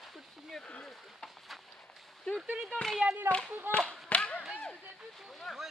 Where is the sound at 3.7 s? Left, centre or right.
Right.